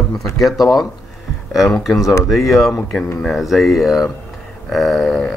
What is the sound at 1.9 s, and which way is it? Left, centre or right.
Speech, left.